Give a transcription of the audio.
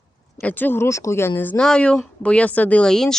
А цю грушку я не знаю, бо я садила іншу.